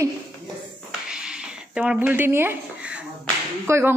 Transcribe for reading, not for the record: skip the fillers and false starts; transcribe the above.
তোমার বুলটি নিয়ে কই?